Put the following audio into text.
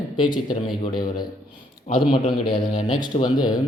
பேச்சு திறமை கூடியவர். அது மட்டும் கிடையாதுங்க. நெக்ஸ்ட்டு வந்து.